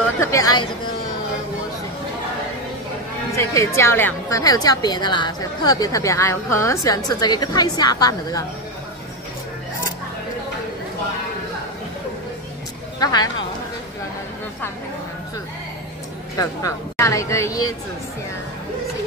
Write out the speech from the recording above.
我特别爱这个莴笋，这可以叫两份，还有叫别的啦，所以特别特别爱，我很喜欢吃这个，一个太下饭了这个。这还好，特别喜欢在这个餐厅里面吃。加了一个椰子虾。